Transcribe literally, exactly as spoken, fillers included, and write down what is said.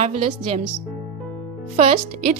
Marvelous gems. First, it